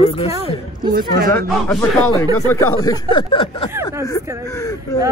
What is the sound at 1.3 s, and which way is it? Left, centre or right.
A man's voice, centre.